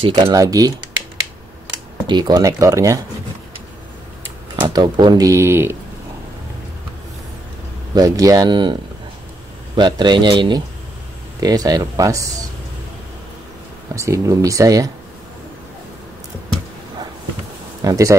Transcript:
Bersihkan lagi di konektornya ataupun di bagian baterainya ini. Oke, saya lepas, masih belum bisa ya. Nanti saya